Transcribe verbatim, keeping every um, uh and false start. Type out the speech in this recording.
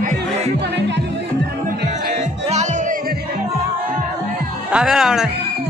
आवे।